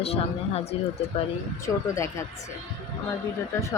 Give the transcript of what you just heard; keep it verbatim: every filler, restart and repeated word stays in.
সামনে হাজির হতে পারি। ছোট দেখাচ্ছে। আমার ভিডিওটা।